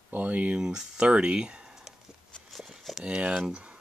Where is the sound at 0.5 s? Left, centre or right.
Centre.